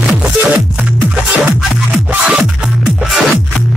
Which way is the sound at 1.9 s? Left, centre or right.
Right.